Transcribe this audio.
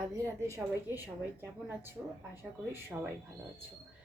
রাধে রাধে সবাইকে। সবাই কেমন আছো? আশা করি সবাই ভালো আছো।